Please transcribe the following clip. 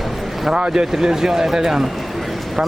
Radio Televisione Italiana.